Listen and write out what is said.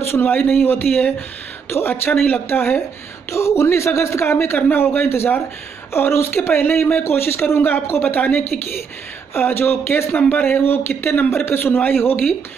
सुनवाई नहीं होती है तो अच्छा नहीं लगता है। तो 19 अगस्त का हमें करना होगा इंतज़ार, और उसके पहले ही मैं कोशिश करूंगा आपको बताने की कि जो केस नंबर है वो कितने नंबर पे सुनवाई होगी।